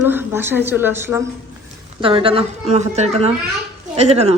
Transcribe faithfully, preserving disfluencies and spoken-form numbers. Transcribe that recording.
বাসায় চলে আসলাম। দাও এটা নাও, আমার হাতে এটা নাও, এই যেটা নাও।